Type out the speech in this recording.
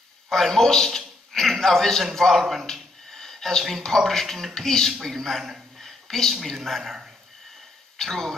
While most of his involvement has been published in a piecemeal manner through